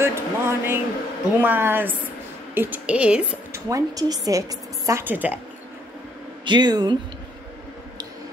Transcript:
Good morning, boomers. It is 26th Saturday, June.